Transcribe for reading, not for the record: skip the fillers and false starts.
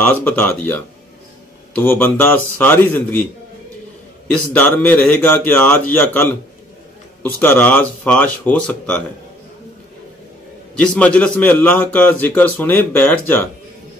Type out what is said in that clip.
राज बता दिया तो वो बंदा सारी जिंदगी इस डर में रहेगा कि आज या कल उसका राज फाश हो सकता है। जिस मजलिस में अल्लाह का जिक्र सुने बैठ जा।